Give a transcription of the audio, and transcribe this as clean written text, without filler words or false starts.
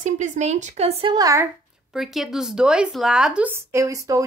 Simplesmente cancelar, porque dos dois lados eu estou